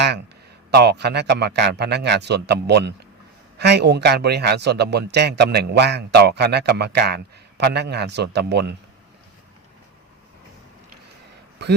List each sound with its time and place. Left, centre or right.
0.7 s a man's voice: right